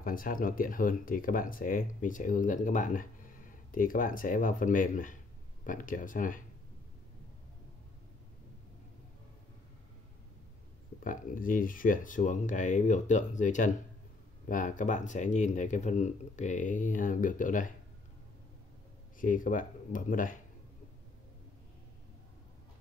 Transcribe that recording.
Quan sát nó tiện hơn thì mình sẽ hướng dẫn các bạn này. Thì các bạn sẽ vào phần mềm này, bạn kéo sang này, bạn di chuyển xuống cái biểu tượng dưới chân và các bạn sẽ nhìn thấy cái biểu tượng đây. Khi các bạn bấm vào đây.